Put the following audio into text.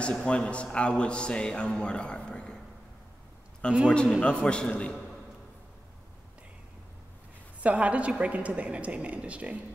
Disappointments, I would say I'm more the heartbreaker. Unfortunately. So how did you break into the entertainment industry?